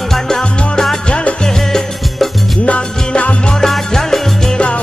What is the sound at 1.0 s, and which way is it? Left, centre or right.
Music, left.